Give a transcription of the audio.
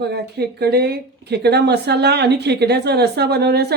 बघा, खेकडा मसाला आणि खेकड्याचा रस्सा बनवण्यासाठी.